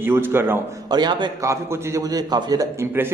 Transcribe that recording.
Use कर रहा हूँ। और यहाँ पे काफी कुछ चीजें मुझे काफी ज्यादा इंप्रेसिव।